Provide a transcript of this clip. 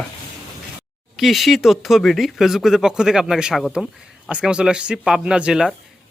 কৃষি তথ্য BD Facebook পেজের পক্ষ থেকে আপনাকে স্বাগতম। আজকে আমরা চলে আসছি পাবনা জেলার।